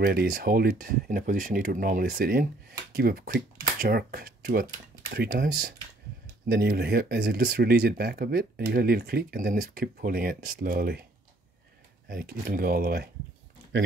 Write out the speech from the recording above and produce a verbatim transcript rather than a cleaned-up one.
Really is hold it in a position it would normally sit in. Give a quick jerk two or three times. Then you'll hear as you just release it back a bit, and you hear a little click, and then just keep pulling it slowly, and it'll go all the way.